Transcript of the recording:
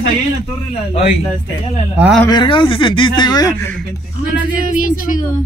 Ahí en la torre, la de allá, Ah, verga, ¿sí sentiste, güey? No la vi bien chido.